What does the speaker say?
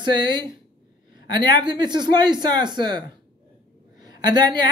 And you have the mitzvahs loisasa. And then you